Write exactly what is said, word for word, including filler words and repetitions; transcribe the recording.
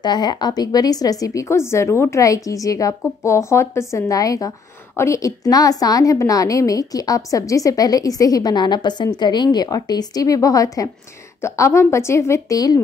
है। आप एक बार इस रेसिपी को ज़रूर ट्राई कीजिएगा, आपको बहुत पसंद आएगा। और ये इतना आसान है बनाने में कि आप सब्जी से पहले इसे ही बनाना पसंद करेंगे और टेस्टी भी बहुत है। तो अब हम बचे हुए तेल।